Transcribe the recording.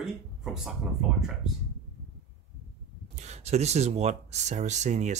From succulent flytraps. So this is what Sarracenia